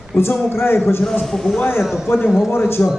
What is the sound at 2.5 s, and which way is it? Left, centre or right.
Speech, left.